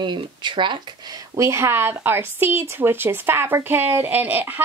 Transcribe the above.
Truck. We have our seat, which is Fabrikid, and it